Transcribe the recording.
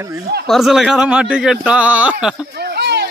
பரிசலக்கார மாட்டிக்கிட்டா.